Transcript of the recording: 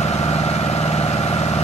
(no speech)